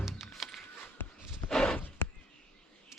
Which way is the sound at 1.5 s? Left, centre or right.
Left.